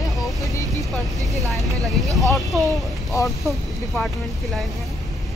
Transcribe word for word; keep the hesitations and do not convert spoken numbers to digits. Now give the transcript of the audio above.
OPD की पर्ची की लाइन में लगेंगे, ortho ortho department की लाइन में।